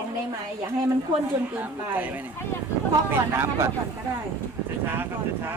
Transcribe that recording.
ได้ไหมอย่าให้มันข้นจนเกินไป พอก่อนนะคะพอก่อนก็ได้ ช้าๆครับช้า